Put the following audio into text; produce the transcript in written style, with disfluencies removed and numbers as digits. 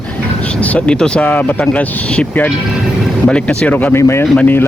Dito sa Batangas Shipyard. Balik na zero kami Manila.